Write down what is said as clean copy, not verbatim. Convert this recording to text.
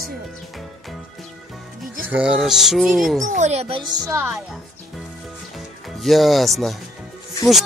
Видишь, Хорошо. Территория большая. Ясно. Ну.